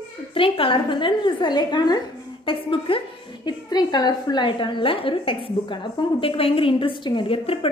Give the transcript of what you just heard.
ഇത്രയും കളർഫുൾ നല്ല രസമല്ലേ കാണാൻ ടെക്സ്റ്റ് ബുക്ക്? ഇത്രയും കളർഫുൾ ആയിട്ടുള്ള ഒരു ടെക്സ്റ്റ് ബുക്കാണ്. അപ്പം കുട്ടിക്ക് ഭയങ്കര ഇൻട്രസ്റ്റിംഗ് ആയിരിക്കും. എത്ര.